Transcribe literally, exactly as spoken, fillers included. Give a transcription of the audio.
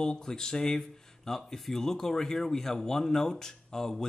Click save. Now if you look over here, we have one note uh, with